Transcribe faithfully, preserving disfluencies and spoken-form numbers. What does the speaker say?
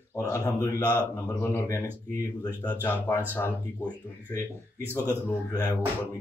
और अल्हम्दुलिल्लाह number one Organics की गुज़श्ता चार पाँच साल की कोशिशों से इस वक्त लोग जो है वो।